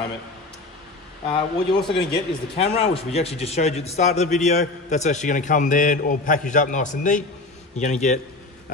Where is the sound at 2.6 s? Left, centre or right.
Centre.